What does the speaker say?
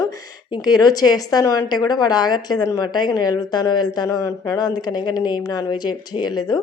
ఇంకా ఈరోజు చేస్తాను అంటే కూడా వాడు ఆగట్లేదు అనమాట. ఇక నేను వెళ్తాను వెళ్తాను అని అంటున్నాడు. అందుకని ఇంకా నేను ఏం నాన్ వెజ్ ఏం చేయలేదు.